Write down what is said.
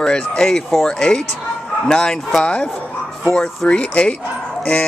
Is A4895438.